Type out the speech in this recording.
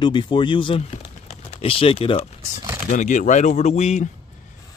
Do before using is shake it up. You're gonna get right over the weed.